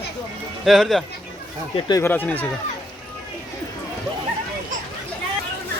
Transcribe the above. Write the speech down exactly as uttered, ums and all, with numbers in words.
এ হরিদা, কেকটাই ঘর আছে নিয়ে এসে।